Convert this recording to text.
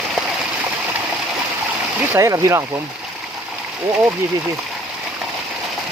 นี่ใส่ละพี่น้องผม โอ้ โอ้ พี่ พี่ พี่